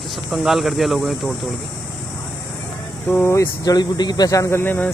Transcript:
सब कंगाल कर दिया लोगों ने तोड़ तोड़ के। तो इस जड़ी बूटी की पहचान कर लें, मैंने।